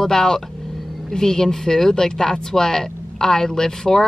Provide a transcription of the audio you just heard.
About vegan food, like that's what I live for.